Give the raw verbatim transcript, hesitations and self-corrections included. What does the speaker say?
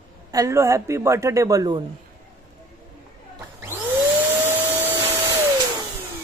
Yellow happy birthday balloon.